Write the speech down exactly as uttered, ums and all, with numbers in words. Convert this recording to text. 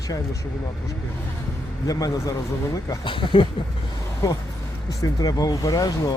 Звичайно, що вона трошки для мене зараз завелика. З цим треба обережно.